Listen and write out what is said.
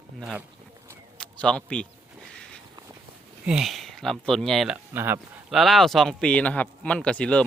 นะครับ2 ปี เฮ้ยลำต้นใหญ่แล้วนะครับแล้วเล่า2 ปีนะครับ มันก็สิเริ่ม